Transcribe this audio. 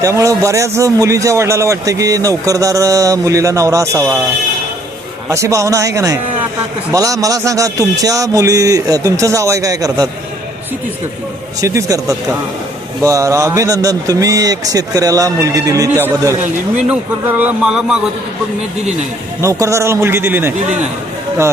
त्यामुळं बऱ्याच मुलीच्या वडिलाला वाटतं की नोकरदार मुलीला नवरा असावा, अशी भावना आहे का नाही? मला मला सांगा, तुमच्या मुली, तुमचं जावाई काय करतात? शेतीच करते. शेतीच करतात का? बरं, अभिनंदन, तुम्ही एक शेतकऱ्याला मुलगी दिली त्याबद्दल. मी नोकरदाराला मला मागवत होती, पण मी दिली नाही. नोकरदाराला मुलगी दिली नाही? दिली नाही.